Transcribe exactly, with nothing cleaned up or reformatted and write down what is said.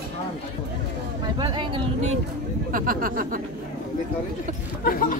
Mai bal eng ni.